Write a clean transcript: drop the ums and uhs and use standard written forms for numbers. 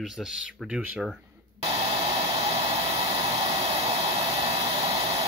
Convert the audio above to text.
Use this reducer.